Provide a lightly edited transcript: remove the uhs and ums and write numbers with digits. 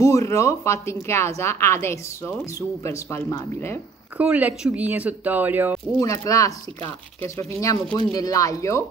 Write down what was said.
Burro fatto in casa adesso, super spalmabile, con le acciughine sott'olio. Una classica che strofiniamo con dell'aglio.